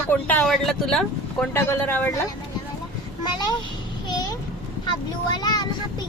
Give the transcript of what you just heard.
कोणता आवडला तुला? कोणता कलर आवडला? मला हे हा ब्लू वाला आणि हा पिंक.